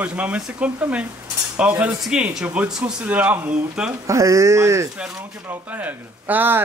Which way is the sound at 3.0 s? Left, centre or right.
Centre.